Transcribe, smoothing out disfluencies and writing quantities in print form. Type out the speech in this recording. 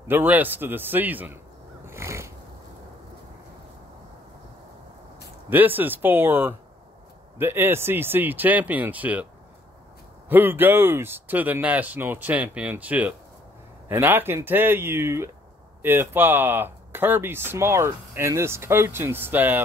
the rest of the season. This is for the SEC championship. Who goes to the national championship? And I can tell you, if Kirby Smart and this coaching staff